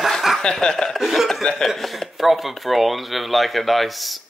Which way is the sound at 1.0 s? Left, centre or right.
Centre.